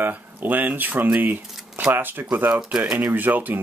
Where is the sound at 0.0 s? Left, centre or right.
Right.